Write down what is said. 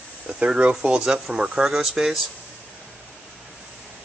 The third row folds up for more cargo space.